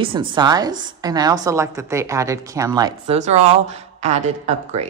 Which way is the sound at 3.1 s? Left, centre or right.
Right.